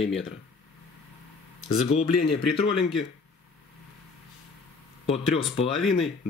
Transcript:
Мм. Заглубление при троллинге от 3,5